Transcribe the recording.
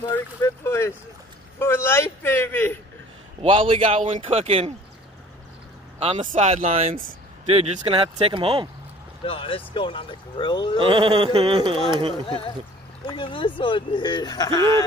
Barbecue Pit Boys for life, baby. While we got one cooking on the sidelines, dude, you're just gonna have to take him home. No, this is going on the grill. Look at this one, dude.